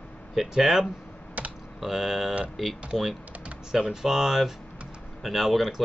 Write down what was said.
Hit tab, 8.75, and now we're going to click.